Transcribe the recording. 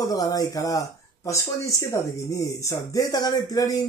ードがないから、パソコンにつけたときに、そのデータがね、ピラリン。